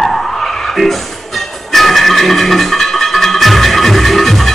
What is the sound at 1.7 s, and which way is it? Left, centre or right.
Music, centre.